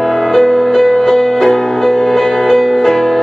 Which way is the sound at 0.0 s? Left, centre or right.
Centre.